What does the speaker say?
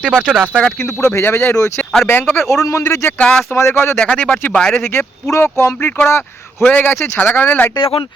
দেখতে পাচ্ছ রাস্তাঘাট কিন্তু পুরো ভেজা ভেজাই রয়েছে। আর ব্যাংককের অরুণ মন্দিরের যে কাজ তোমাদেরকে হয়তো দেখাতেই পারছি বাইরে থেকে, পুরো কমপ্লিট করা হয়ে গেছে। সাদা কালারের লাইটটা যখন